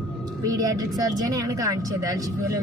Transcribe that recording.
Paediatric സർജനെയാണ് കാണിച്ചത്, അൽഷിഫയിലുള്ള.